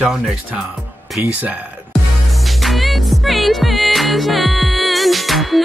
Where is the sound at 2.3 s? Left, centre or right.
Centre.